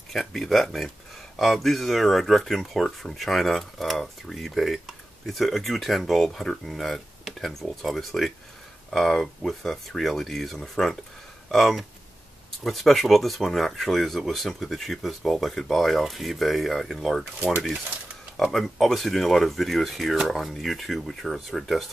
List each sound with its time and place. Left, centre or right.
0.1 s speech: centre
18.4 s speech: centre